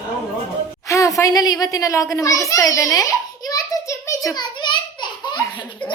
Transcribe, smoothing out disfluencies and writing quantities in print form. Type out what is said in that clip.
ಹಾ, ಫೈನಲಿ ಇವತ್ತಿನ ಲಾಗನ್ನು ಮುಗಿಸ್ತಾ ಇದ್ದೇನೆ. ಇವತ್ತು ಚಿಮ್ಮಿದು ಮದುವೆ ಅಂತೆ.